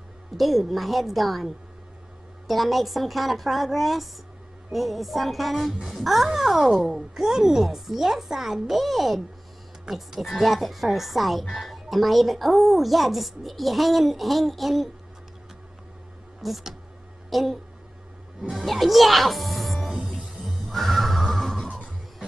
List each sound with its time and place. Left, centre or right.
0.4 s speech: centre
16.3 s a woman's voice: centre
18.6 s speech: centre
20.4 s music: centre
21.6 s music: left